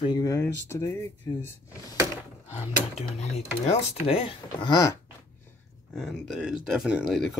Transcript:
For you guys today, because I'm not doing anything else today. Aha! And there's definitely the